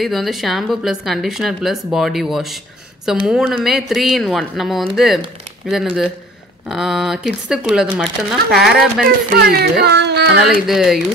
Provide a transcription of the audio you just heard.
இது வந்து shampoo plus conditioner plus body wash. So மூணுமே 3 in 1. நம்ம வந்து இது என்னது கிட்ஸுக்குள்ளது மட்டும்தான், பேராபன் ஃப்ரீ இது. அதனால் இது யூஸ்.